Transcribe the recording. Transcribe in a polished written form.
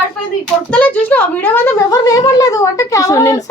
పడిపోయింది. కొత్తలే చూసిన వీడియో మందం ఎవరిని ఏమనలేదు అంటే కెమెరా.